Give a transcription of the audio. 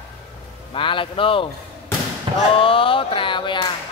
បាទ ឥឡូវកដោអូត្រាវែ។